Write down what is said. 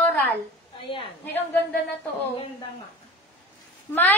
Floral. Ayan. Ay, ang ganda na to, oh. Ang ganda nga. My